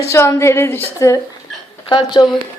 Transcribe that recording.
Şu an yere düştü. Kalk çabuk.